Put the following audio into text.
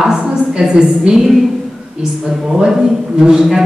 Opasnost kad se smiri, ispod vodi njuška.